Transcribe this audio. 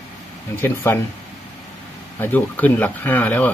อย่างเช่นฟัน อายุขึ้นหลัก5แล้ว